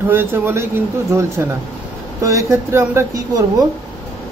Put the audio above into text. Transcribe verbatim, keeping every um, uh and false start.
হয়েছে বলেই কিন্তু জ্বলছে না। তো এক্ষেত্রে আমরা কি করব?